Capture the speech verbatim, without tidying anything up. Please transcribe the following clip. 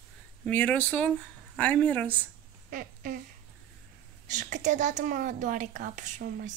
Mirosul? Ai miros? Mm-mm. Și câteodată mă doare capul și nu mă.